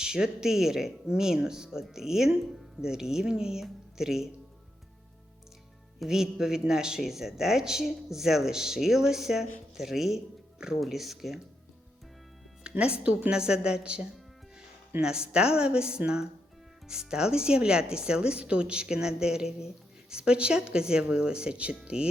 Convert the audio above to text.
4 мінус 1 дорівнює 3. Відповідь нашої задачі: залишилося 3 проліски. Наступна задача. Настала весна. Стали з'являтися листочки на дереві. Спочатку з'явилося 4.